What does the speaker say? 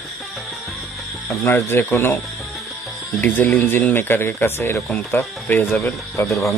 আপনার যে কোনো ডিজেল ইঞ্জিন মেকারের কাছে এরকমটা পেয়ে যাবেন, তাদের ভাঙা।